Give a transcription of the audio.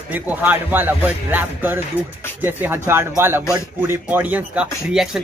देखो हार्ड वाला word rap कर दूं, जैसे हाँ झाड़ वाला वर्ड, पूरे ऑडियंस का रिएक्शन।